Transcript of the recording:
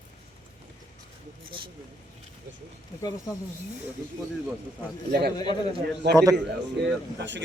কত?